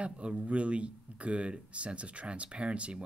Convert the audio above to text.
Have a really good sense of transparency.